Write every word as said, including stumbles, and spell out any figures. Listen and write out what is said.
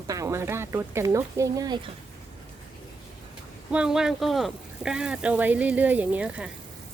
ต่างๆ มาราดรถกันเนาะง่ายๆค่ะ ว่างๆก็ราดเอาไว้เรื่อยๆ อย่างเงี้ยค่ะ